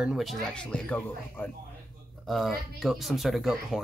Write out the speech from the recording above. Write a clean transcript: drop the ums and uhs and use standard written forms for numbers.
Which is actually a goat, some sort of goat horn.